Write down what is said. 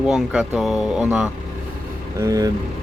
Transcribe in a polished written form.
Łąka to ona.